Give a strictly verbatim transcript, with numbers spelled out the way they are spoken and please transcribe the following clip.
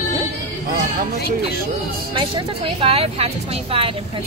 Uh, how much are your shirts? My shirts are twenty-five, hats are twenty-five, and prints